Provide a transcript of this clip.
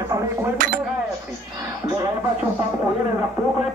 Falei com ele no VHF. O VHF bati um papo com ele ainda há pouco, né?